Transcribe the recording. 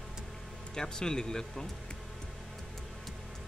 Caps में लिख लेता हूँ।